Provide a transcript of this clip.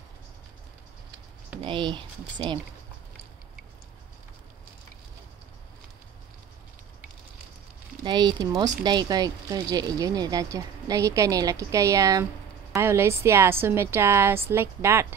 Đây, xem. Đây thì moss đây, coi coi rễ dưới này ra chưa. Đây cái cây này là cái cây Violacea Sumatra Slack Dart.